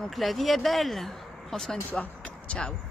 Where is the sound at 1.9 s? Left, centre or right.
Left.